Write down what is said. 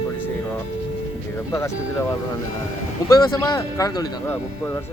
தொழில் செய்கிறோம். ரொம்ப கஷ்டத்தில் வாழ்கிறோம். 30 வருஷமா கடல் தொழில் தான். 30 வருஷம்.